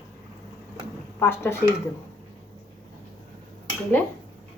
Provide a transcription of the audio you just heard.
5টা শীষ দেবো, দিলে।